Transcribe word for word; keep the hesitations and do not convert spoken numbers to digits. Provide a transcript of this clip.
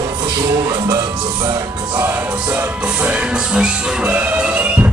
For sure, and that's a fact, 'cause I have said the famous Mister Red.